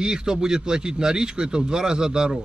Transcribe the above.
И кто будет платить наличку, это в два раза дороже.